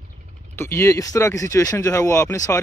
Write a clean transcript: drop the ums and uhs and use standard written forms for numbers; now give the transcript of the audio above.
तो ये इस तरह की सिचुएशन जो है वो आपने सारे।